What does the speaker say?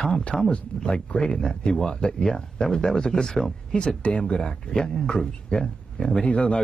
Tom was like great in that. He was. That was a good film. He's a damn good actor. Yeah. Cruise. Yeah. I mean, he doesn't.